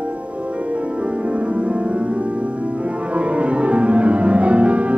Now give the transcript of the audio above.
(no speech)